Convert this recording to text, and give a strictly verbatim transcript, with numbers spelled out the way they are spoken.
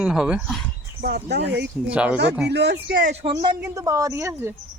হবে। বাদ দাও, এই যাবে কোথায়? দিল আজকে সন্ধান কিন্তু বাবা দিয়েছে।